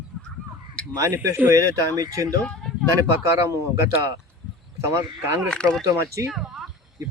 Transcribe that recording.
Manifesto ఏదైతే హామీ ఇచ్చిందో దాని ప్రకారం గత కాంగ్రెస్ ప్రభుత్వం వచ్చి.